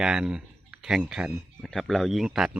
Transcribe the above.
การแข่งขันนะครับ เรายิ่งตัด